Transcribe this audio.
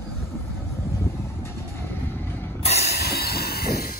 (no speech)